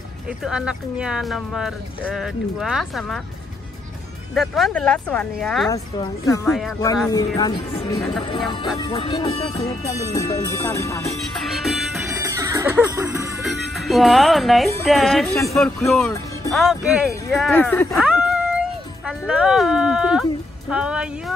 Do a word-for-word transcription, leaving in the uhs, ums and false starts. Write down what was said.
Itu anaknya nomor uh, dua sama that one, the last one ya. Last one. Sama yang terakhir. Anaknya empat. وقلت لها عشان هي بتعمل البتاع بتاعها. Wow, nice dance. Egyptian folklore. Okay, yeah. Hi. Hello. How are you?